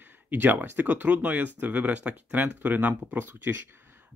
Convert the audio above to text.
i działać. Tylko trudno jest wybrać taki trend, który nam po prostu gdzieś